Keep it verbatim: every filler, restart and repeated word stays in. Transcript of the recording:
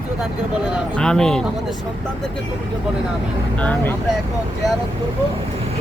দান করে বলেন আমিন। আমিন। আমাদের সন্তানদেরকে কবুল করে বলেন আমিন। আমিন। আমরা এখন জিয়ারত করব।